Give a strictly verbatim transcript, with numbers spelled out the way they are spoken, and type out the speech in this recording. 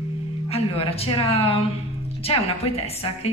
Allora, c'era, c'è una poetessa che